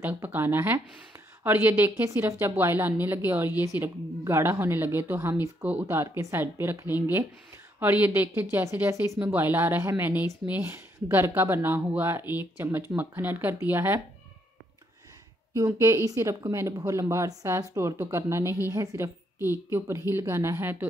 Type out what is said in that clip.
तक पकाना है। और ये देखें, सिरप जब बॉयल आने लगे और ये सिरप गाढ़ा होने लगे तो हम इसको उतार के साइड पे रख लेंगे। और ये देखें, जैसे जैसे इसमें बॉयल आ रहा है मैंने इसमें घर का बना हुआ 1 चम्मच मक्खन ऐड कर दिया है, क्योंकि इस सिरप को मैंने बहुत लंबा अरसा स्टोर तो करना नहीं है, सिर्फ केक के ऊपर ही लगाना है। तो।